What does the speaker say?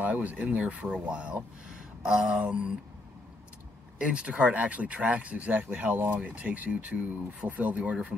I was in there for a while. Instacart actually tracks exactly how long it takes you to fulfill the order from